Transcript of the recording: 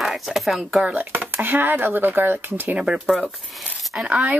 I found garlic. I had a little garlic container, but it broke. And I